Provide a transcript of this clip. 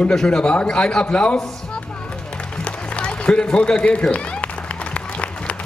Wunderschöner Wagen. Ein Applaus für den Volker Gerke.